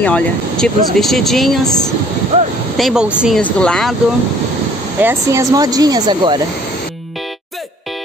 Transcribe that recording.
Olha, tipo uns vestidinhos, tem bolsinhos do lado. É assim as modinhas agora.